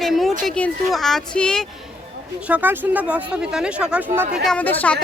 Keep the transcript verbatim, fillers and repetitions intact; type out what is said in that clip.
এই মুহূর্তে কিন্তু আছি সকাল সন্ধ্যা বস্ত্র বিতানে। সকাল সন্ধ্যা থেকে আমাদের সাথে।